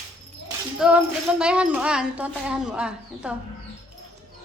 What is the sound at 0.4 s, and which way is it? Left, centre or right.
Speech, centre.